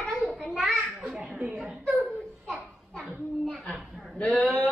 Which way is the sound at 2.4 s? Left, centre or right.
Centre.